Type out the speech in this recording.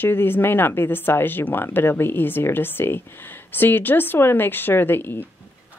These may not be the size you want, but it'll be easier to see. So you just want to make sure that